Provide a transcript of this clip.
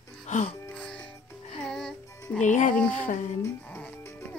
Oh. Yeah, you having fun?